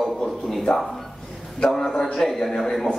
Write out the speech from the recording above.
Opportunità. Da una tragedia ne avremmo